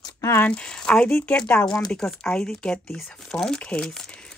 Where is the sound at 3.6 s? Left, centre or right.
Left.